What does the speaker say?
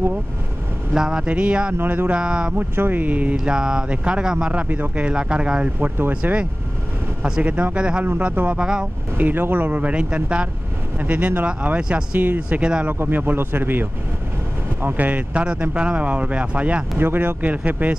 La batería no le dura mucho y la descarga más rápido que la carga del puerto USB. Así que tengo que dejarlo un rato apagado y luego lo volveré a intentar encendiéndola, a ver si así se queda lo comido por lo servido. Aunque tarde o temprano me va a volver a fallar. Yo creo que el GPS